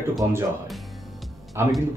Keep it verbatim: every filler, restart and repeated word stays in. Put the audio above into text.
একটু কম যাওয়া হয়। আমি কিন্তু।